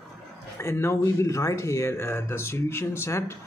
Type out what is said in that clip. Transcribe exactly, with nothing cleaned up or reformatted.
And now we will write here uh, the solution set.